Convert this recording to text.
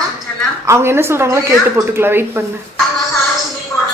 அவங்க என்ன சொல்றாங்களோ கேட்டு போட்டுக்கலாம். வெயிட் பண்ணு.